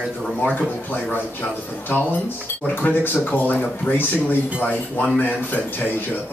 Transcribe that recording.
The remarkable playwright Jonathan Tolins, what critics are calling a bracingly bright one-man fantasia.